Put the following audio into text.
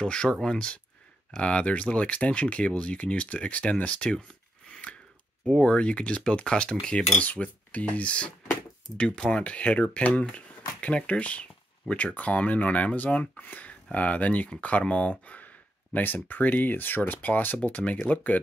Short ones. There's little extension cables you can use to extend this too. Or you could just build custom cables with these DuPont header pin connectors, which are common on Amazon. Then you can cut them all nice and pretty, as short as possible to make it look good.